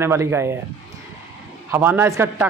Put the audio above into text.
वाली गाय है। हवाना इसका।